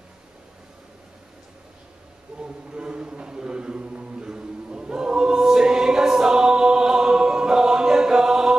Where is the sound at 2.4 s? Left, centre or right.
Right.